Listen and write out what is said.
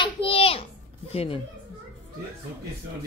Kenny.